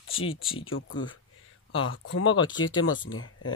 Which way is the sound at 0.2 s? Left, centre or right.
Centre.